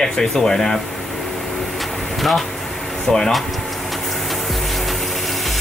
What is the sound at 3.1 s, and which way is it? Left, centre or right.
Speech, centre.